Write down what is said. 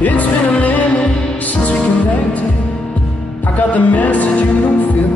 It's been a minute since we connected. I got the message you don't feel.